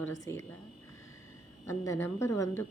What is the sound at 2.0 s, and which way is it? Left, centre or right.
Speech, centre.